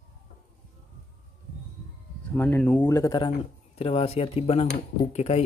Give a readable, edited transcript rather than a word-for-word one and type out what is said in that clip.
සාමාන්‍ය නූලක තරම් විතර වාසියක් තිබ්බනම් හුක් එකයි.